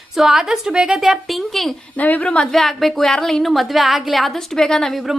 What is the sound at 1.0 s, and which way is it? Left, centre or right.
Speech, centre.